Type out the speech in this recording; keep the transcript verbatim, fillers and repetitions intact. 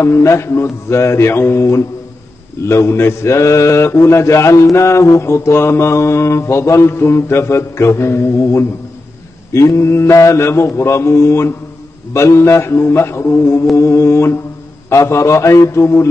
أم نحن الزارعون؟ لو نشاء لجعلناه حطاما فظلتم تفكهون. إنا لمغرمون بل نحن محرومون. أفرأيتم.